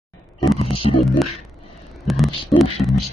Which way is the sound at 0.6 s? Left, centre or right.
Centre.